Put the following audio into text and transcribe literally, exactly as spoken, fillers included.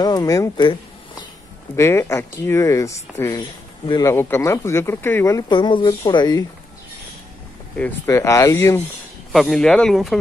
Nuevamente de aquí de este de la Bocamar, pues yo creo que igual y podemos ver por ahí este a alguien familiar, algún familiar.